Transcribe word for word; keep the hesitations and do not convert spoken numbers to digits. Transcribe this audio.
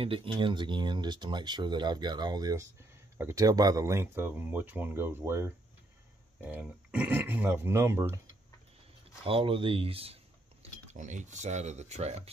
The ends again just to make sure that I've got all this. I could tell by the length of them which one goes where. And I've numbered all of these on each side of the traps.